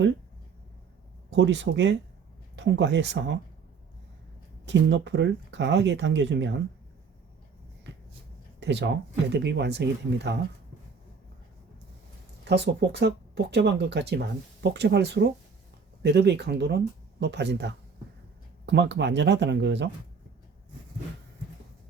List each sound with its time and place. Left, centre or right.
1.4 s speech: right
4.6 s speech: right
8.6 s speech: right
12.5 s speech: right